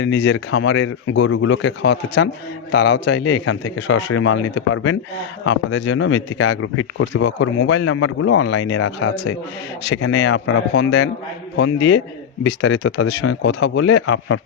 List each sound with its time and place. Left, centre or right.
0.0 s speech: left